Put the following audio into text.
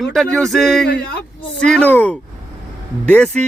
Introducing Seenu Desi.